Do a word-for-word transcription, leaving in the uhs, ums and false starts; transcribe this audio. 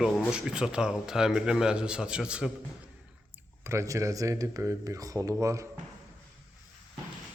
Olmuş üç otaqlı təmirli mənzil satışa çıxıb. Bura girəcəkdir, böyük bir xolu var.